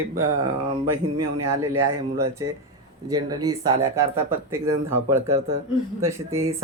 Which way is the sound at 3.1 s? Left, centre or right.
Centre.